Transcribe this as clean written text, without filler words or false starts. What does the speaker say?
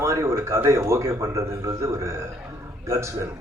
மாதிரி ஒரு கதையை ஓகே பண்ணுறதுன்றது ஒரு கட்ஸ் வேணும்.